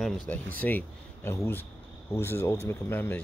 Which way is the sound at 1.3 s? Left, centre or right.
Left.